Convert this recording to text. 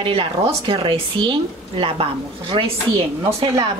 El arroz que recién lavamos, recién, no se lava.